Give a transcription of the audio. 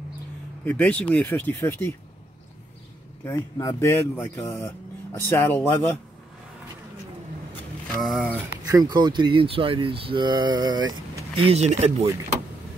Okay, basically a 50-50. Okay, not bad, like a saddle leather. Trim code to the inside is E as in Edward.